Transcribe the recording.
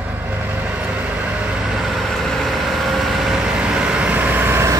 (no speech)